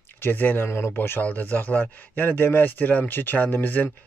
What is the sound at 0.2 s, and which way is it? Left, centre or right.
Speech, left.